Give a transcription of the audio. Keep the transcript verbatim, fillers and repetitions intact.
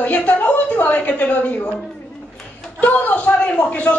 Y esta es la última vez que te lo digo. Todos sabemos que sos